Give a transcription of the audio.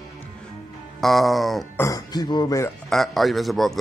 People made arguments about